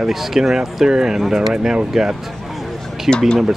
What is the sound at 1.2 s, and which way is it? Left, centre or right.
Speech, centre.